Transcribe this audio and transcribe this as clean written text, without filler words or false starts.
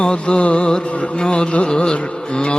Olur, ne olur, ne.